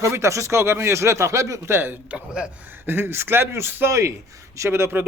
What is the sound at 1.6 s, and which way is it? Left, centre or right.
Speech, right.